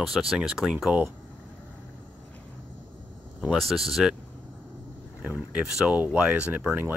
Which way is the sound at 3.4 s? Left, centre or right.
Centre.